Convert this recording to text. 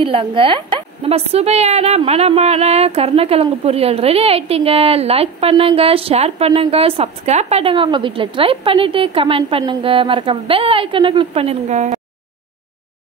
இல்லைங்க. நம்ம சுவையான மணமான கருணக்கிழங்கு பொரியல் ரெடி ஆயிட்டுங்க. லைக் பண்ணுங்க, ஷேர் பண்ணுங்க, சப்ஸ்கிரைப் பண்ணுங்க. உங்க வீட்டில் ட்ரை பண்ணிட்டு கமெண்ட் பண்ணுங்க. மறக்காம பெல் ஐக்கனை கிளிக் பண்ணிருங்க.